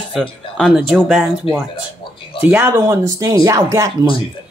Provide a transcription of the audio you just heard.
Under Joe Biden's watch. See, y'all don't understand. Y'all got money.